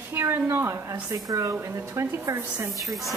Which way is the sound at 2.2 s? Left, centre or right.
Right.